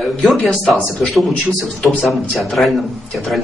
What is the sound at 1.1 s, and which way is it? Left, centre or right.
A man's voice, centre.